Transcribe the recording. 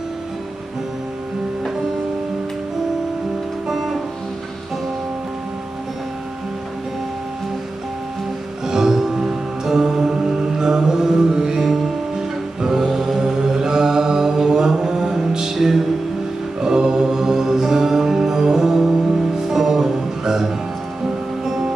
I don't know you, but I want you all the more for that.